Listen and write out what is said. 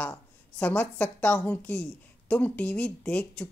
समझ सकता हूँ कि तुम टीवी देख चुके।